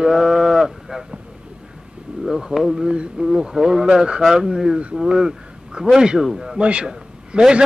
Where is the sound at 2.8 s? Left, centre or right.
Centre.